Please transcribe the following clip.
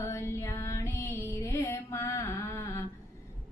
કલ્યાણી રે માં.